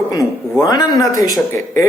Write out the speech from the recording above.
રૂપનું વર્ણન ન થઈ શકે.